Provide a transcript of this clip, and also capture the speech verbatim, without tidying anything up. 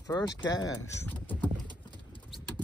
First cast.